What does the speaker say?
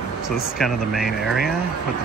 So this is kind of the main area with the